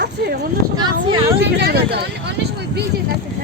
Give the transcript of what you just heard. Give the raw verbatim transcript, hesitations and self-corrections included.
অন্য সময় ব্রিজের কাছে।